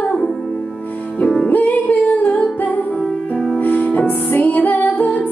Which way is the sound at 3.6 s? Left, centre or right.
Left.